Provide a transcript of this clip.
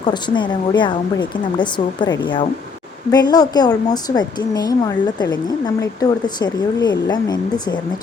കുറച്ച് നേരം കൂടി ആകുമ്പോഴേക്കും നമ്മുടെ സൂപ്പ് റെഡിയാവും. വെള്ളമൊക്കെ ഓൾമോസ്റ്റ് വറ്റി നെയ്യ് മുകളിൽ തെളിഞ്ഞ് നമ്മൾ ഇട്ട് കൊടുത്ത ചെറിയുള്ളിയെല്ലാം വെന്ത് ചേർന്നിട്ടുണ്ട്.